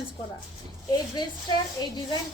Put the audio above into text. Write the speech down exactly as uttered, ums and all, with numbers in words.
করা। এই ড্রেসটার এই ডিজাইন।